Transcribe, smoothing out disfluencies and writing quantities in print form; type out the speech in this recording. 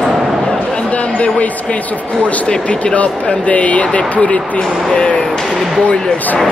And then the waste grains, of course, they pick it up and they put it in the boilers.